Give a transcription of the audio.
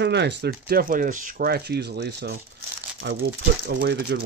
Nice. They're definitely going to scratch easily, so I will put away the good